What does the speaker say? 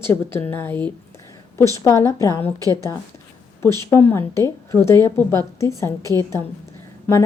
చెబుతున్నాయి. పుష్పాల ప్రాముఖ్యత. పుష్పం అంటే హృదయపు భక్తి సంకేతం. మన.